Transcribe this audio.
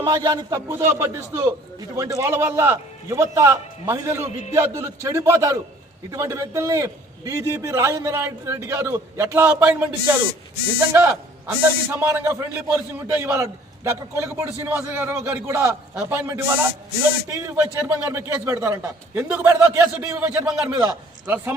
సమాజాన్ని తప్పుదో పట్టిస్తూ ఇటువంటి వాళ్ళ వల్ల యువత, మహిళలు, విద్యార్థులు చెడిపోతారు. ఇటువంటి వ్యక్తుల్ని డీజీపీ రాజేంద్ర రెడ్డి గారు ఎట్లా అపాయింట్మెంట్ ఇచ్చారు? నిజంగా అందరికీ సమానంగా ఫ్రెండ్లీ పోలీసింగ్ ఉంటే ఇవాళ డాక్టర్ కొలికపూడి శ్రీనివాసరావు గారికి కూడా అపాయింట్మెంట్ ఇవ్వాలా? ఈరోజు TV5 chairman గారి మీద కేసు పెడతారంట. ఎందుకు పెడతావు case TV5 chairman గారి మీద?